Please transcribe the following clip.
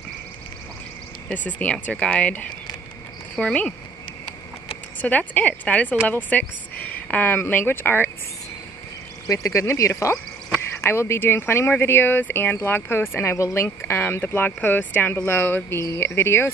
This is the answer guide for me. So that's it. That is a level 6 language arts with The Good and the Beautiful. I will be doing plenty more videos and blog posts, and I will link the blog post down below the video.